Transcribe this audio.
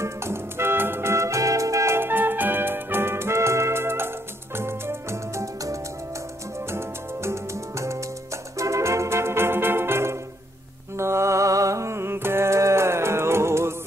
นางแก้ว